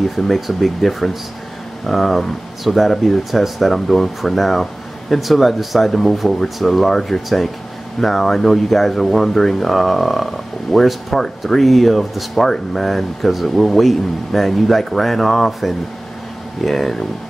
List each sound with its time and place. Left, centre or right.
0.1 s speech: centre